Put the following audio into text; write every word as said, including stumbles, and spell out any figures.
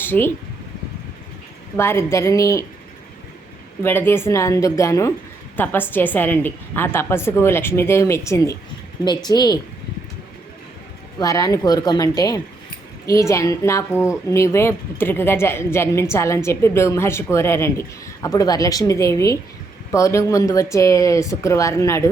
వారిద్దరిని విడదీసినందుకు గాను తపస్సు చేశారండి. ఆ తపస్సుకు లక్ష్మీదేవి మెచ్చింది. మెచ్చి వరాన్ని కోరుకోమంటే, ఈ జన్ నాకు నువ్వే పుత్రికగా జ జన్మించాలని చెప్పి భృగు మహర్షి కోరారండి. అప్పుడు వరలక్ష్మీదేవి పౌర్ణమికి ముందు వచ్చే శుక్రవారం నాడు.